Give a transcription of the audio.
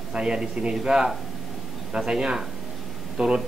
Saya di sini juga rasanya turut.